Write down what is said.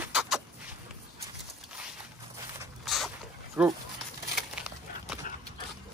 Let's go.